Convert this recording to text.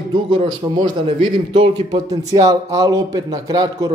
Dugoročno možda ne vidim toliki potencijal, ali opet na kratkoročno.